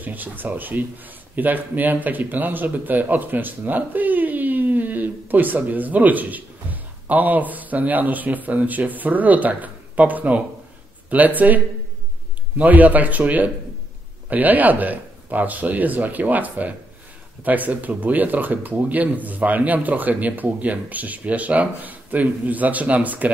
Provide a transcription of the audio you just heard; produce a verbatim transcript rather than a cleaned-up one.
Czy coś. I, i tak miałem taki plan, żeby te, odpiąć te narty i pójść sobie, zwrócić. A on, ten Janusz mnie w pewnym momencie fru tak popchnął w plecy. No i ja tak czuję, a ja jadę. Patrzę, Jezu, jakie łatwe. Tak sobie próbuję, trochę pługiem, zwalniam, trochę nie pługiem, przyspieszam. Zaczynam skręcać.